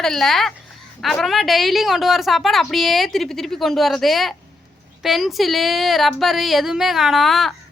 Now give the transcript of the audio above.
இல்லை. அப்புறமா டெய்லியும் கொண்டு வர சாப்பாடு அப்படியே திருப்பி திருப்பி கொண்டு வர்றது. பென்சிலு, ரப்பரு எதுவுமே காணோம்.